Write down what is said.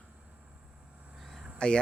Ayan.